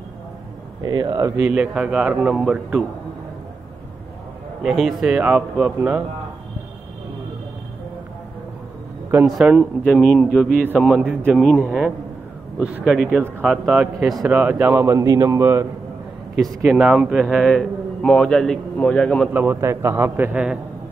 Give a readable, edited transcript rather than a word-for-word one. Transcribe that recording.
ये अभिलेखागार नंबर 2, यहीं से आप अपना कंसर्न ज़मीन, जो भी संबंधित ज़मीन है उसका डिटेल्स, खाता, खेसरा, जामाबंदी नंबर, किसके नाम पे है, मौजा का मतलब होता है कहाँ पे है।